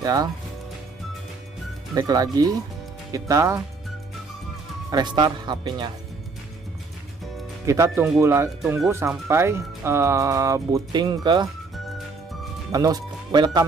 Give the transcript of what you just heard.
Ya, baik lagi, kita restart HP-nya. Kita tunggu sampai booting ke menu welcome.